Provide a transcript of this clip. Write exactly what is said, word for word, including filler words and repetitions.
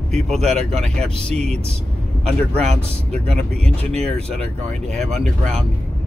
People that are gonna have seeds underground. They're gonna be engineers that are going to have underground.